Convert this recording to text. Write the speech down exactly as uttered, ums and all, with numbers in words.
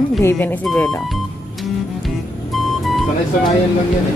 Behave yan si Bella. Sanay-sanayan lang yan eh.